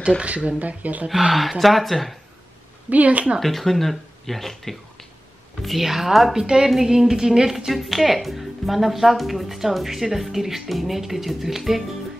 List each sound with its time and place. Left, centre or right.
0.2 s speech: right
1.6 s speech: centre
2.9 s speech: right
3.3 s speech: centre
6.3 s music: right
7.5 s speech: centre